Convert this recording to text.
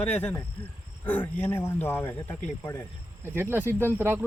કરે છે ને એને વાંધો આવે છે, તકલીફ પડે છે. જેટલા સિદ્ધાંત પ્રાકૃતિક.